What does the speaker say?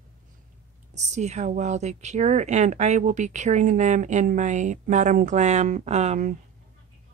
See how well they cure, and I will be curing them in my Madam Glam.